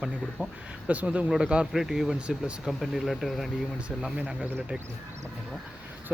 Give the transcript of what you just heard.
பண்ணி கொடுப்போம். ப்ளஸ் வந்து உங்களோட corporate events plus company ரிலேட்டடான ஈவெண்ட்ஸ் எல்லாமே நாங்கள் அதில் டேக் பண்ணிடுவோம். ஸோ.